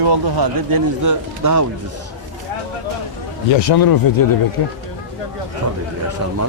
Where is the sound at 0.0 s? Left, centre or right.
Right.